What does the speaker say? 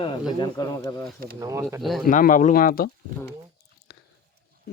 নাম বাবলু মাহাতো।